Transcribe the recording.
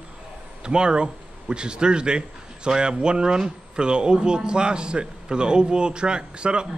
Tomorrow, which is Thursday. So I have one run for the oval class, for the oval track setup.